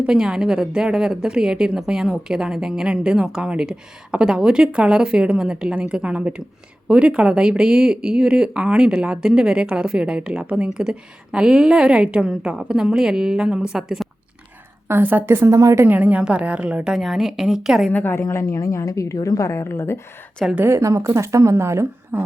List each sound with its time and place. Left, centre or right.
0.0 s a woman's voice: centre
14.8 s a woman's voice: right
15.5 s a woman's voice: right
15.9 s a woman's voice: right; by 17.8 s centre
18.2 s a woman's voice: left
20.7 s speech: right
22.1 s a woman's voice: right